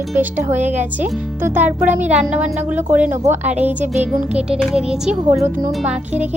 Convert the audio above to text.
পেস্টটা হয়ে গেছে। তো তারপর আমি রান্নাবান্নাগুলো করে নেবো। আর এই যে বেগুন কেটে রেখে দিয়েছি, হলুদ নুন মাখিয়ে রেখে।